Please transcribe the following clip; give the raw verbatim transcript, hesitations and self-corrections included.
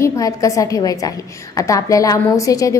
भात कसा ठेवायचा आहे. आता आपल्याला अमावस्येच्या.